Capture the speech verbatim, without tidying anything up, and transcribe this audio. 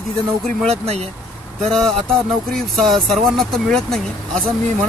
तिथे नोकरी मिळत नाहीये. तर आता नोकरी स- सर्वांना तर मिळत नाहीये असं मी म्हणत.